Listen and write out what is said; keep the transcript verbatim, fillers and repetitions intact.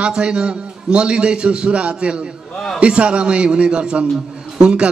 थाहा छैन, म लिँदैछु सुरा अचेल, इसारामै हुने गर्छन् उनका।